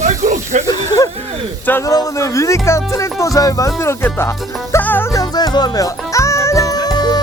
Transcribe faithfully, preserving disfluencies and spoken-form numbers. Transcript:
사이클론 개느리네. 자, 그러면은 미니카 트랙도 잘 만들었겠다. 다음 영상에서 만나요. 안녕.